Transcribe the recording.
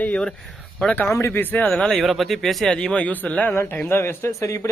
இவரோட comedy piece, அதனால இவரை பத்தி பேசி அதிகமாக யூஸ் இல்லை, அதனால டைம் தான் வேஸ்ட்டு. சரி, இப்படி.